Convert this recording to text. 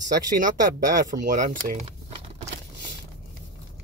It's actually not that bad from what I'm seeing.